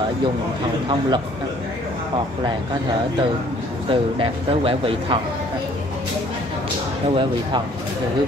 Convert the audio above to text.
Dùng thần thông lực, hoặc là có thể từ từ đạt tới quả vị thần, tới quả vị thần thì quý.